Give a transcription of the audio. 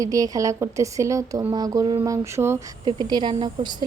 দিয়ে খেলা করতেছিল। তো মা গরুর মাংস পেঁপে দিয়ে রান্না করছিল।